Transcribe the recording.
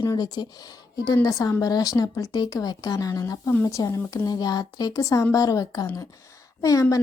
എന്നോട് ചോദിച്ച്, ഇതെന്താ സാമ്പാർ കഷ്ണം എപ്പോഴത്തേക്ക് വെക്കാനാണെന്ന്. അപ്പം അമ്മച്ചി പറഞ്ഞു, നമുക്കിന്ന് രാത്രിക്ക് സാമ്പാർ വെക്കാമെന്ന്. അപ്പം ഞാൻ പറഞ്ഞു.